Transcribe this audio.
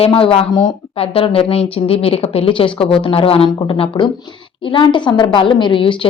ప్రేమ వివాహము పెద్దలు నిర్ణయించింది, మీరు ఇక పెళ్లి చేసుకోబోతున్నారు అని అనుకుంటున్నప్పుడు ఇలాంటి సందర్భాల్లో మీరు యూజ్.